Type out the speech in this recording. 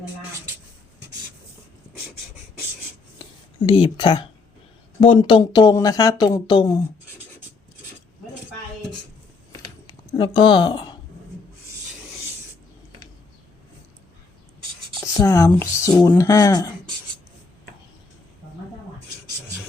รีบค่ะ บนตรงๆนะคะ ตรงๆ แล้วก็ 305